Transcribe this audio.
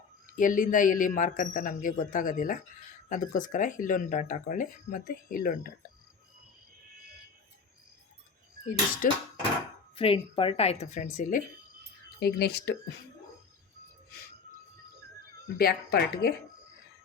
ಎಲ್ಲಿಂದ ಎಲ್ಲಿ ಮಾರ್ಕ್ ಅಂತ ನಮಗೆ ಗೊತ್ತಾಗೋದಿಲ್ಲ. ಅದಕ್ಕೋಸ್ಕರ ಇಲ್ಲೊಂದು ಡಾಟ್ ಹಾಕೊಳ್ಳಿ ಮತ್ತು ಇಲ್ಲೊಂದು ಡಾಟ್. ಇದಿಷ್ಟು ಫ್ರಂಟ್ ಪಾರ್ಟ್ ಆಯಿತು ಫ್ರೆಂಡ್ಸ್ ಇಲ್ಲಿ. ಈಗ ನೆಕ್ಸ್ಟು ಬ್ಯಾಕ್ ಪಾರ್ಟ್ಗೆ.